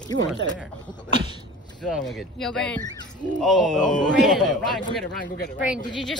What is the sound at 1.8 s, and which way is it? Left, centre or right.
A man's voice, centre.